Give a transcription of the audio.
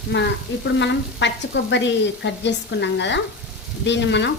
ఇప్పుడు మనం పచ్చి కొబ్బరి కట్ చేసుకున్నాం కదా, దీన్ని మనం